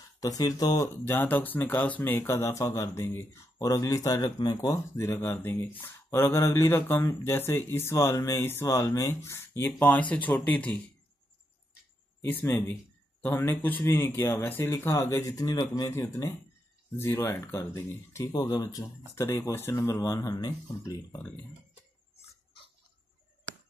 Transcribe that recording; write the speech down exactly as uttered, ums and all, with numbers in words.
तो फिर तो जहाँ तक उसने कहा उसमें एक का इजाफा कर देंगे और अगली सारी रकमें को ज़ीरो कर देंगे। और अगर अगली रकम जैसे इस वाल में इस वाल में ये पाँच से छोटी थी, इसमें भी, तो हमने कुछ भी नहीं किया, वैसे लिखा आगे जितनी रकमें थी उतने ज़ीरो ऐड कर देंगे। ठीक हो गया बच्चों, इस तरह ये question number one हमने कंप्लीट कर लिया।